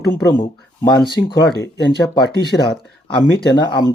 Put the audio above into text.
कुटुंब प्रमुख मानसिंग खोराटे यांच्या पाठीशी राहत आम्ही त्यांना आमदार.